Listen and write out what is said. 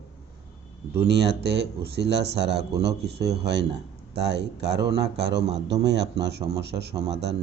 দুনিয়াতে উসিলা ছাড়া কোনো কিছুই হয় না, তাই কারো না কারো মাধ্যমেই আপনার সমস্যার সমাধান।